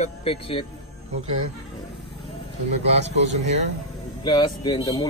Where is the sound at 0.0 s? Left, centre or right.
Centre.